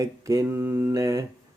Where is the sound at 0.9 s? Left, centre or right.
Right.